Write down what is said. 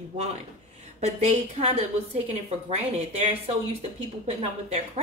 You want. But they kind of was taking it for granted. They're so used to people putting up with their crap.